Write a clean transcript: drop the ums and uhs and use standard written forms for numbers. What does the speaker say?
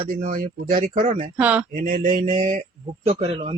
નો અહીંયા પૂજારી ખરો ને, એને લઈને ગુપ્ત કરેલો.